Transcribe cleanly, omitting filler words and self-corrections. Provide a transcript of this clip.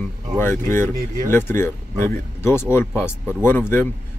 Right rear, need here? Left rear. Maybe those all passed, but one of them.